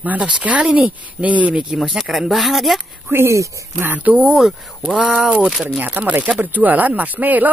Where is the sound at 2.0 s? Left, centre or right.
Centre.